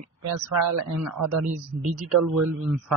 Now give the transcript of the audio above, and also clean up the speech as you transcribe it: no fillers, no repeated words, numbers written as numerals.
Patchfile and other is Digital Wellbeing Fund.